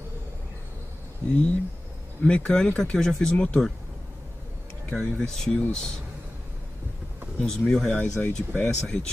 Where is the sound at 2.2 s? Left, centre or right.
Centre.